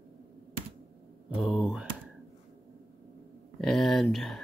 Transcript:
O, and